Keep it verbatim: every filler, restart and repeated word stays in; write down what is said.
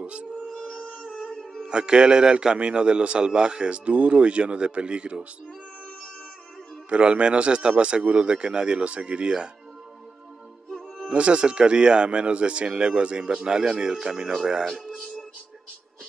Aquel era el camino de los salvajes, duro y lleno de peligros. Pero al menos estaba seguro de que nadie lo seguiría. No se acercaría a menos de cien leguas de Invernalia ni del camino real.